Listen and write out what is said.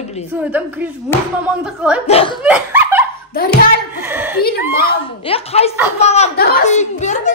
Блин. Соны айтамын, кринж, өз мамаңды қалай? Да реально подкупили маму. Е, қайсы маған бір тиын берді?